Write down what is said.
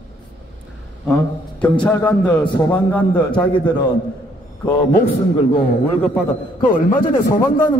경찰관들, 소방관들, 자기들은 그 목숨 걸고 월급 받아. 그 얼마 전에 소방관.